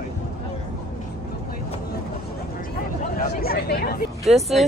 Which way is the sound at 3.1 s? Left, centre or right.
Left.